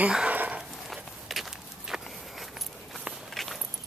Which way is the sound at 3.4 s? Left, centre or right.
Centre.